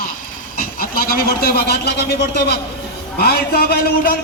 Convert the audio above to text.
आतला कमी पडतोय बघ, आतला कमी पडतोय बघ. बाहेरचा बैल उडान.